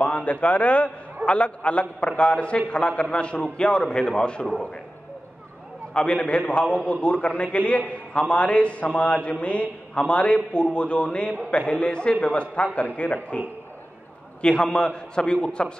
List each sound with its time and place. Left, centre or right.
0.0 s a man's voice: left
5.9 s a man's voice: centre
6.4 s a man's voice: left
14.4 s a man's voice: centre